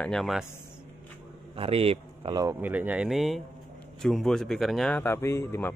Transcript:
Mas Arif. Kalau miliknya ini jumbo speakernya tapi 15.